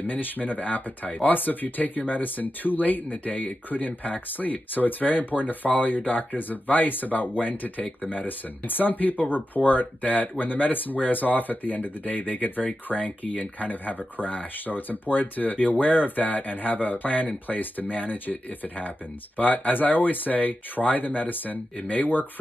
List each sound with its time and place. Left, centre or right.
0.0 s speech: left
10.4 s speech: left